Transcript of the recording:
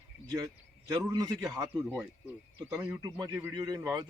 જરૂર નથી કે સાચું જ હોય. તો તમે યુટ્યુબમાં જે વિડીયો જોઈને વાવેતર.